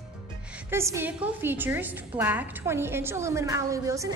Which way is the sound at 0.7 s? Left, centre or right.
Centre.